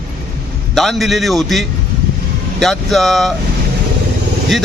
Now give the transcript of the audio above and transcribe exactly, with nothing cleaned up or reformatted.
दान दिलेली होती. त्यात अ, जी.